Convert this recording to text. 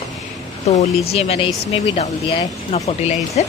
तो लीजिए, मैंने इसमें भी डाल दिया है अपना फर्टिलाइज़र।